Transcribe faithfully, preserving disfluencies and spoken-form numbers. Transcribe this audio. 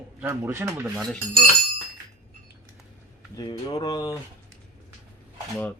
잘 모르시는 분들 많으신데, 이제 요런 뭐.